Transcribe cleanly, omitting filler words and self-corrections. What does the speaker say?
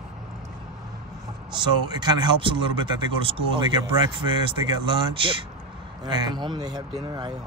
So it kind of helps a little bit that they go to school, they get breakfast, they get lunch. Yep. And I come home, they have dinner. I